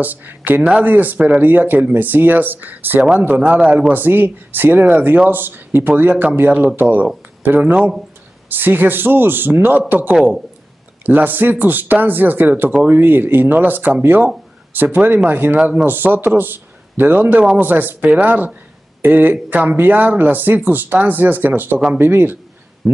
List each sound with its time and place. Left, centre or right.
0.0 s speech: right
3.9 s speech: right